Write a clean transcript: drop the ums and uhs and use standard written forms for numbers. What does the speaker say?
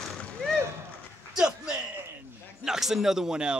Duffman knocks another one out.